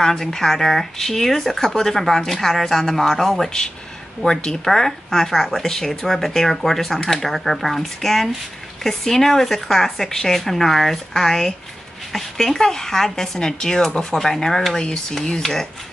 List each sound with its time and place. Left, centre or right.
0.0 s speech: centre
3.4 s speech: centre
14.8 s speech: left
15.4 s speech: centre